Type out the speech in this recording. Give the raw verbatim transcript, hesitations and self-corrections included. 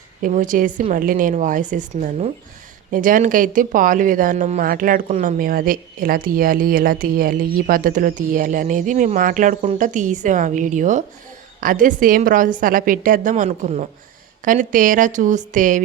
Remove చేసి మళ్ళీ నేను వాయిస్ ఇస్తున్నాను. నిజానికైతే పాలు విధానం మాట్లాడుకున్నాం మేము, అదే ఎలా తీయాలి ఎలా తీయాలి ఈ పద్ధతిలో తీయాలి అనేది మేము మాట్లాడుకుంటూ తీసాం ఆ వీడియో. అదే సేమ్ ప్రాసెస్ అలా పెట్టేద్దాం అనుకున్నాం. కానీ తీరా చూస్తే.